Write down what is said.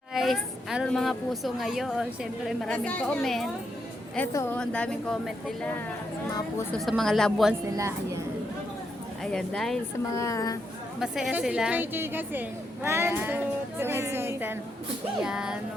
Guys, ano mga puso ngayon? Siyempre, maraming comment. Eto, ang daming comment nila sa mga puso, sa mga loved ones nila. Ayan. Ayan, dahil sa mga masaya sila. KK kasi. 1, 2, 3. Sungit-sungitan. Ayan.